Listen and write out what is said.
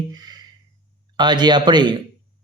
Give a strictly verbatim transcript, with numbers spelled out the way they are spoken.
આજે આપણે.